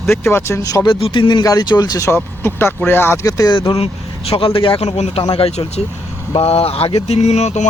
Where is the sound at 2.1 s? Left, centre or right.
Left.